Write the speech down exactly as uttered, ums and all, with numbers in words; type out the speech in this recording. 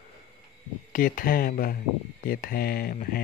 គាថាបាទគាថាមហា។